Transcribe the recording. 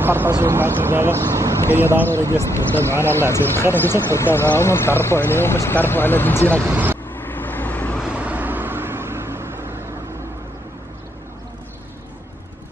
بارطاجيو معكم دابا. قال لي ضروري جلس تغدى معنا، الله يعطيهم الخير. قلت نتغدى معاهم ونتعرفوا عليهم باش تعرفوا على المدينة.